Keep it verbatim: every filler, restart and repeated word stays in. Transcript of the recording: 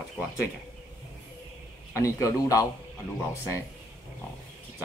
一寡，剪起来。按呢阁愈老啊愈𠢕生，吼。